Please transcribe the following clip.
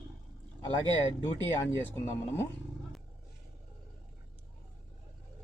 అలాగే duty on చేసుకుందాం మనము.